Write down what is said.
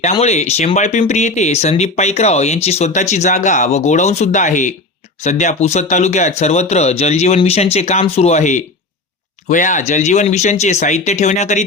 त्यामुळे शेंबाळपिंपरी येथे संदीप पाईकराव यांची स्वतःची जागा व गोडाऊन सुद्धा आहे. सध्या पुसद तालुक्यात सर्वत्र जलजीवन मिशनचे काम सुरू आहे व या जलजीवन मिशनचे साहित्य ठेवण्याकरिता.